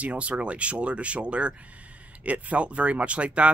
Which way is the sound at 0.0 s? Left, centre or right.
Centre.